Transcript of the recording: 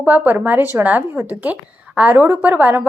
પરમારે જણાવ્યું હતું કે આ રોડ ઉપર વારંવાર.